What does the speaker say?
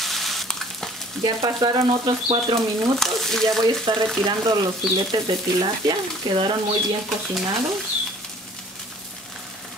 Ya pasaron otros 4 minutos y ya voy a estar retirando los filetes de tilapia. Quedaron muy bien cocinados.